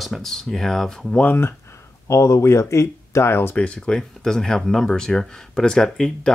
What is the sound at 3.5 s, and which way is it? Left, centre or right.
Speech, centre.